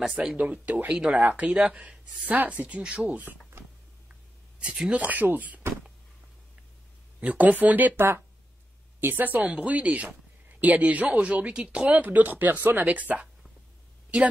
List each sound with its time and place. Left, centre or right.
0.0 s speech: centre
0.4 s speech: right
4.1 s writing: centre
4.9 s speech: right
7.2 s a woman's voice: right
9.4 s speech: centre